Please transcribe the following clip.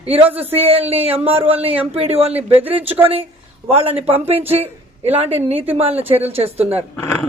ఈరోజు సీఏల్ని, ఎంఆర్ఓల్ని, ఎంపీడీఓల్ని బెదిరించుకొని వాళ్ళని పంపించి ఇలాంటి నీతిమాలిన చర్యలు చేస్తున్నారు.